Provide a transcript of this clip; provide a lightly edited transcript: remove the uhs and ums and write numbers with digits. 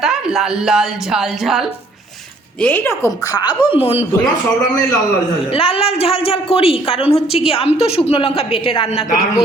লাল লাল ঝাল ঝাল, এই রকম খাবো মন ভরে। তোমার সব রান্নাই লাল লাল ঝাল ঝাল। লাল লাল ঝাল ঝাল করি, কারণ হচ্ছে কি আমি তো শুকনো লঙ্কা বেটে রান্না করি।